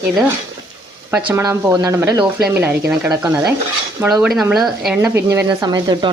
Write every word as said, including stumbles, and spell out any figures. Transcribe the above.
ഇത് പച്ചമണം പോകുന്നിടം വരെ ലോ ഫ്ലെയിമിലായിരിക്കണം കിടക്കുന്നത്. മുളക് പൊടി നമ്മൾ എണ്ണ പിരിഞ്ഞ് വരുന്ന സമയത്ത് ഇട്ടുകൊണ്ട്.